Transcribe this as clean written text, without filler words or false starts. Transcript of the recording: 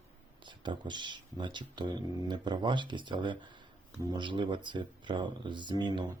Це також начебто не про важкість, але, можливо, це про зміну.